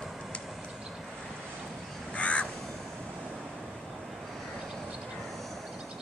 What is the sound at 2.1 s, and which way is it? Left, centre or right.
Crow, left.